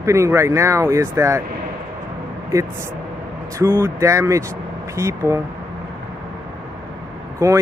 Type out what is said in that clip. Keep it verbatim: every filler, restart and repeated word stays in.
Happening right now is that it's two damaged people going.